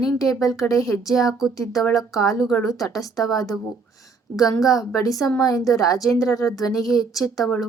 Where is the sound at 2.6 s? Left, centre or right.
Left.